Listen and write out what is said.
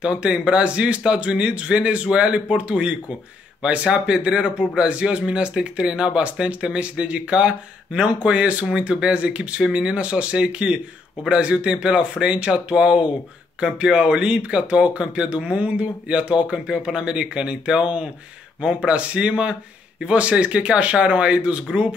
Então tem Brasil, Estados Unidos, Venezuela e Porto Rico. Vai ser uma pedreira pro Brasil, as meninas têm que treinar bastante, também se dedicar. Não conheço muito bem as equipes femininas, só sei que o Brasil tem pela frente a atual campeã olímpica, atual campeã do mundo e atual campeã pan-americana. Então, vamos para cima. E vocês, o que que acharam aí dos grupos?